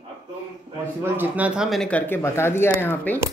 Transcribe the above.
Possible जितना था मैंने करके बता दिया यहाँ पे।